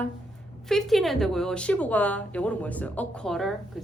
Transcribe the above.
15 해도 되고요. 15가 영어로 뭐였어요? A quarter.